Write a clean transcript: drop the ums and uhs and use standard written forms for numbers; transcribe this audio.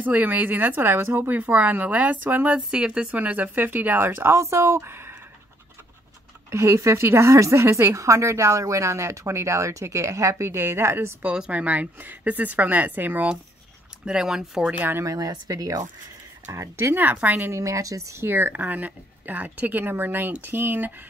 Absolutely amazing. That's what I was hoping for on the last one. Let's see if this one is a $50 also. Hey, $50. That is a $100 win on that $20 ticket. Happy day. That just blows my mind. This is from that same roll that I won 40 on in my last video. Did not find any matches here on ticket number 19.